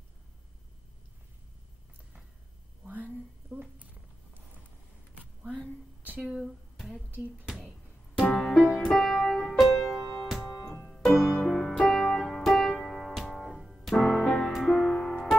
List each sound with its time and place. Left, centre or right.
3.5 s a sound: right
5.1 s a sound: right
8.3 s music: centre
9.6 s music: centre
10.6 s music: left
11.1 s music: centre
12.8 s piano: centre
15.0 s music: left